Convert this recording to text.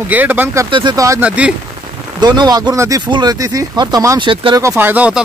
Gate बंद करते थे तो आज नदी दोनों वाघुर नदी फुल रहती थी और तमाम शेतकरियों का फायदा होता।